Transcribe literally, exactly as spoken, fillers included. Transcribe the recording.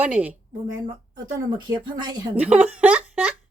นี่ บ่แม่นบ่เอาต้นนั้นมาเคียบข้างในหั่น.